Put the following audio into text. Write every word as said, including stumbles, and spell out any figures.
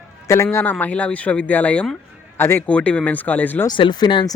తెలంగాణ మహిళా విశ్వవిద్యాలయం, అదే కోటి విమెన్స్ కాలేజ్లో సెల్ఫ్ ఫినాన్స్.